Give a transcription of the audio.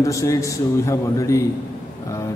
Sites we have already.